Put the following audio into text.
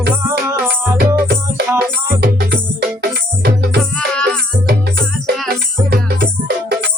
ভালোবাসা ভাবি। ভালোবাসা।